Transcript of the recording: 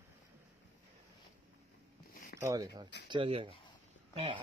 هالي هالي التالية.